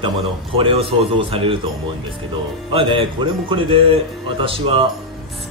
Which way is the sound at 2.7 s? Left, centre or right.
Centre.